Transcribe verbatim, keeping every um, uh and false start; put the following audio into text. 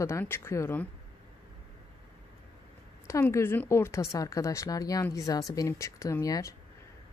Çıkıyorum. Tam gözün ortası arkadaşlar. Yan hizası benim çıktığım yer.